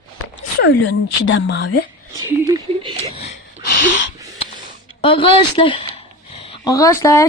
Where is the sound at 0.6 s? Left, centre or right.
Left.